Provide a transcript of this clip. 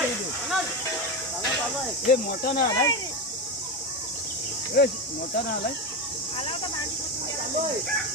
हे मोठा नाही आलाय, ए मोठा नाही आलाय.